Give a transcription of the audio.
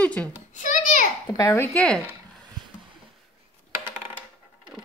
Shoes. Shoes. Very good.